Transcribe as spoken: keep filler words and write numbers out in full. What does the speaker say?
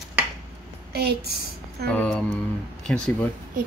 It's um, Um, can't see, bud.